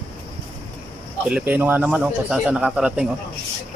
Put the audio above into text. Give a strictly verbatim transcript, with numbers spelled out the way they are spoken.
Pilipino nga naman oh, kung saan saan nakakarating oh.